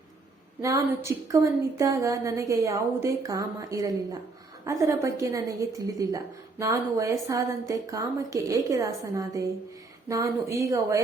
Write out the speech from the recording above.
ನಾನು ಚಿಕ್ಕವನಿದ್ದಾಗ ನನಗೆ ಯಾವುದೇ ಕಾಮ ಇರಲಿಲ್ಲ. ಅದರ ಬಗ್ಗೆ ನನಗೆ ತಿಳಿದಿಲ್ಲ. ನಾನು ವಯಸ್ಸಾದಂತೆ ಕಾಮಕ್ಕೆ ಏಕೆ ದಾಸನಾದೆ? ನಾನು ಈಗ.